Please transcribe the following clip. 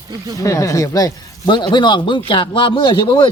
มืออาชีพเลย เบิ่งพี่น้อง เบิ่งจากว่ามืออาชีพบ่มือ